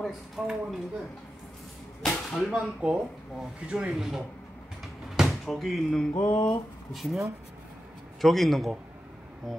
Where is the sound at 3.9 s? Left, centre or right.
Centre.